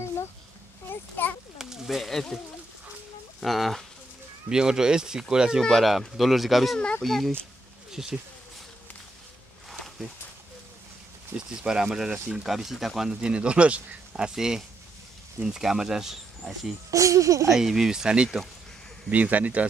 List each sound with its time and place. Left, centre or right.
0.8 s a sound: left
1.6 s a sound: centre
3.3 s speech: centre
4.5 s speech: centre
5.6 s speech: centre
7.9 s speech: centre
11.3 s speech: centre
16.9 s speech: right
17.5 s speech: centre
19.0 s speech: right